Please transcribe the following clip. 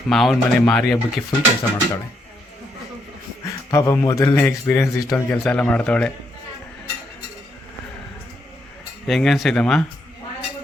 ಮಾವನ ಮನೆ ಮಾರಿ ಹಬ್ಬಕ್ಕೆ ಫುಲ್ ಕೆಲಸ ಮಾಡ್ತಾಳೆ ಪಾಪ. ಮೊದಲನೇ ಎಕ್ಸ್ಪೀರಿಯನ್ಸ್, ಇಷ್ಟೊಂದು ಕೆಲಸ ಎಲ್ಲ ಮಾಡ್ತಾಳೆ. ಹೆಂಗನ್ಸೈತಮ್ಮ?